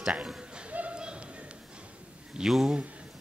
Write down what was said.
Time. You.